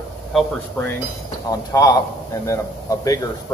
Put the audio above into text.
Helper spring on top and then a bigger spring.